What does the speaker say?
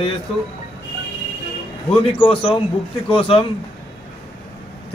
చేస్తూ భూమి కోసం, భుక్తి కోసం.